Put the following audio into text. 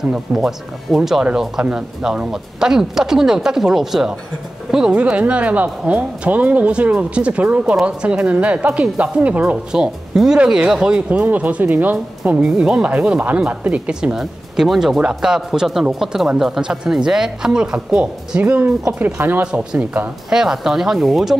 생각 뭐가 있을까? 오른쪽 아래로 가면 나오는 것. 딱히 근데 딱히 별로 없어요. 그러니까 우리가 옛날에 막 저농도 고수를 진짜 별로일 거라 생각했는데 딱히 나쁜 게 별로 없어. 유일하게 얘가 거의 고농도 저술이면 뭐 이건 말고도 많은 맛들이 있겠지만 기본적으로 아까 보셨던 로커트가 만들었던 차트는 이제 한물 갖고 지금 커피를 반영할 수 없으니까 해봤더니 한 요 정도.